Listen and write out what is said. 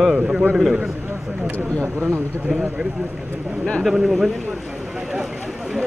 Support ಇಲ್ಲ. ಹಿಂದೆ ಬನ್ನಿ ಮೊಬೈಲ್.